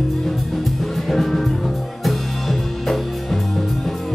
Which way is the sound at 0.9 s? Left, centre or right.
Centre.